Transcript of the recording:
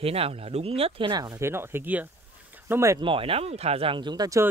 Thế nào là đúng nhất, thế nào là thế nọ thế kia. Nó mệt mỏi lắm, thà rằng chúng ta chơi.